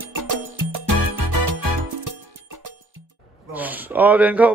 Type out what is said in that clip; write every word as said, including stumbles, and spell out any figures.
Og den kommer.